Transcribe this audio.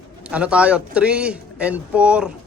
Ano tayo? 3 and 4.